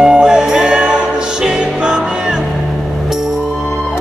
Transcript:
Well, the shape I'm in.